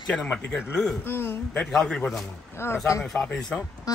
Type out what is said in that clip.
ఇచ్చానమ్మా టికెట్లు, డైరెక్ట్ హాల్కి వెళ్ళిపోతాము. ప్రసాదం షాప్ వేసాం.